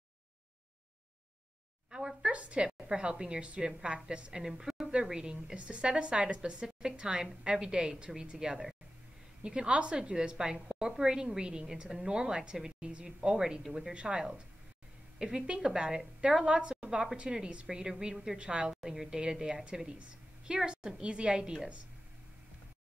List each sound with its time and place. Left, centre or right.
1.9 s a woman's voice: centre
18.8 s a woman's voice: centre